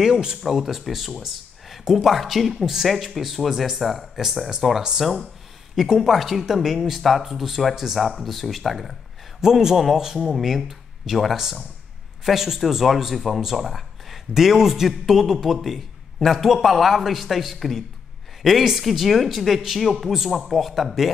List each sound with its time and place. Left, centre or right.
0.0 s speech: centre
0.4 s speech: centre
5.8 s speech: centre
8.0 s speech: centre
9.4 s a man's voice: centre
10.2 s a man's voice: centre